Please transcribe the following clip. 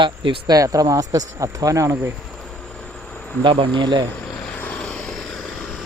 ദിവസത്തെ, എത്ര മാസത്തെ അധ്വാനമാണിത്. എന്താ ഭംഗിയല്ലേ.